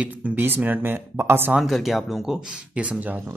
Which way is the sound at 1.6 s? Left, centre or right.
Centre.